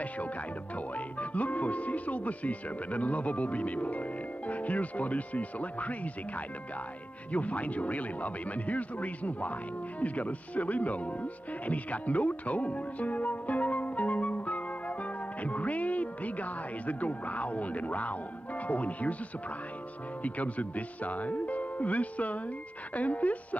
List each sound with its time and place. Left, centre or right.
0.7 s speech: left
15.4 s music: left
20.2 s speech: left